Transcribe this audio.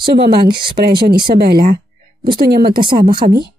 Sumama ang ekspresyon ni Isabella. Gusto niya magkasama kami?